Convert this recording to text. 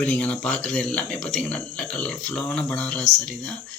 இப்போ நீங்கள் நான் பார்க்குறது எல்லாமே பார்த்தீங்கன்னா நல்ல கலர்ஃபுல்லான பனாரஸ் சாரி தான்.